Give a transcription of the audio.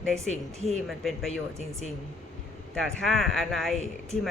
ในสิ่งที่มันเป็นประโยชน์จริงๆ แต่ถ้าอะไรที่